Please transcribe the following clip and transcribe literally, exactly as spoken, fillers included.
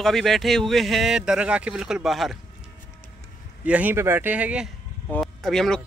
अभी बैठे हुए हैं दरगाह के बिल्कुल बाहर, यहीं पे बैठे हैं ये। और अभी हम लोग।